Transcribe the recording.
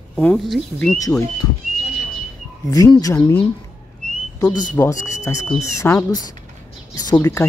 11, 28. Vinde a mim, todos vós que estáis cansados e sobrecarregados.